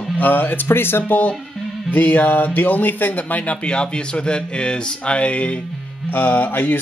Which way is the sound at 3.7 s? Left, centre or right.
Left.